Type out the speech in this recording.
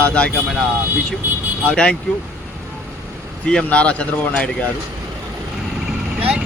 దాయకమైన విషయం. Thank you CM Nara Chandrababu Naidu గారు.